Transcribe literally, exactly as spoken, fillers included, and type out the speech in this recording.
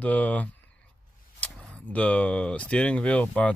The, the steering wheel, but